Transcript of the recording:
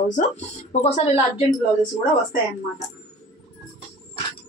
Blouse ఒక్కోసారి ఇలా urgent blouses కూడా వస్తాయన్నమాట.